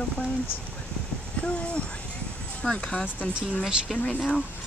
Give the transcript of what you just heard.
Planes. Cool. We're in Constantine, Michigan right now.